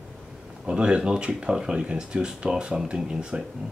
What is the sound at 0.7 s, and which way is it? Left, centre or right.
Speech, centre.